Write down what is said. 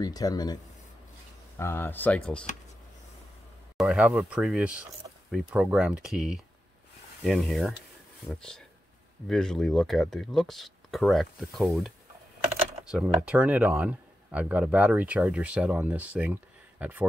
3 10-minute cycles. So I have a previously programmed key in here. Let's visually look at it. It looks correct, the code. So I'm going to turn it on. I've got a battery charger set on this thing at